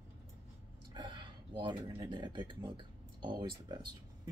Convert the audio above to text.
Water in an epic mug, always the best.